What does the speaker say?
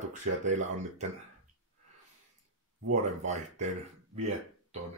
Ajatuksia teillä on nyt vuodenvaihteen viettoon?